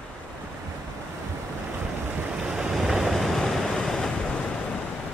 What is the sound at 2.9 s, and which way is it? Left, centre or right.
Vehicle, centre.